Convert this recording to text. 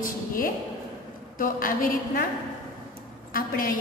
છીએ. તો આવી રીતના આપણે.